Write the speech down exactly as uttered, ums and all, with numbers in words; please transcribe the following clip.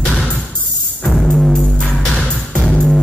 (no speech)